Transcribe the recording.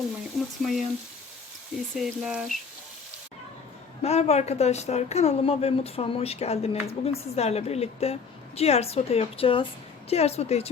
Olmayı unutmayın. İyi seyirler. Merhaba arkadaşlar, kanalıma ve mutfağıma hoş geldiniz. Bugün sizlerle birlikte ciğer sote yapacağız. Ciğer sote için